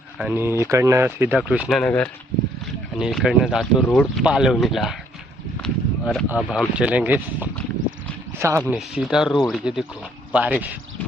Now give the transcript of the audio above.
आणि इकडनं सीधा कृष्णानगर आणि इकडनं जातो रोड पालवणीला. और अब हम चलेंगे सामने सीधा रोड. ये देखो बारिश.